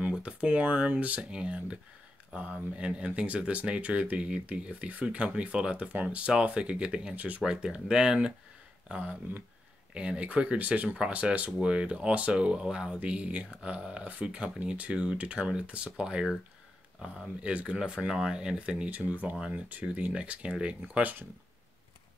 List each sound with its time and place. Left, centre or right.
0.1 s speech: right
7.4 s speech: centre
8.8 s speech: right
13.0 s speech: right
17.4 s speech: right
18.9 s speech: right